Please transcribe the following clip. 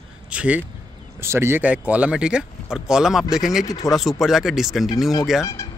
6 सरिये का एक कॉलम है, ठीक है। और कॉलम आप देखेंगे कि थोड़ा सा ऊपर जाकर डिसकंटिन्यू हो गया।